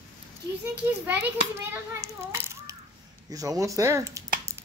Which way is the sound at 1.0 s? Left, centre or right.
Centre.